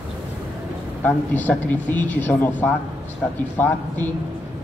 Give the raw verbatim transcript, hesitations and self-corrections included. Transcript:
Tanti sacrifici sono fatti, stati fatti.